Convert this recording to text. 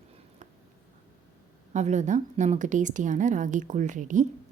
அவ்வளோதான், நமக்கு டேஸ்டியான ராகி கூழ் ரெடி.